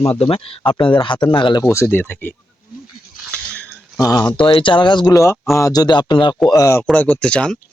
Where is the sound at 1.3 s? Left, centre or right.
Left.